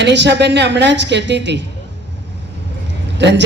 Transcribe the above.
મનીષાબેનને હમણાં જ કહેતી હતી.